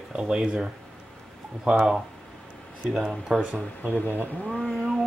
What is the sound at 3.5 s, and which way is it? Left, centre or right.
Speech, right.